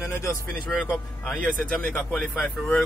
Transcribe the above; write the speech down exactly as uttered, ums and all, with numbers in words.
You just finish World Cup and here said Jamaica qualify for World.